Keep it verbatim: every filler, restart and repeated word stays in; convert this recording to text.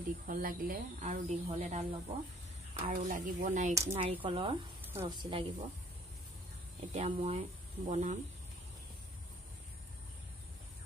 দীঘল লাগিলে আৰু দীঘল এডাল ল'ব। আৰু লাগিব নাৰিকলৰ ৰছী লাগিব। এতিয়া মই বনাম।